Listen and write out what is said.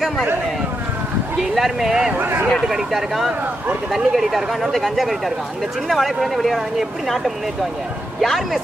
இருக்குண்ணே. இங்க எல்லாருமே ஒருத்தன் சிகரெட்டு கடிக்கிட்டா இருக்கான், ஒருத்தன் தண்ணி கடிக்கிட்டா இருக்கான், இன்னொருத்தன் கஞ்சா கடிக்கிட்டா இருக்கான். அந்த சின்ன வலைக்குள்ள வெளியே வராங்க, எப்படி நாட்டை முன்னேற்றுவாங்க? யாருமே.